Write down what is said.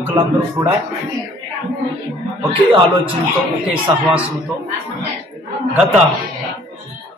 సేవకులందరూ కూడా ఒకే ఆలోచనతో, ఒకే సహవాసంతో గత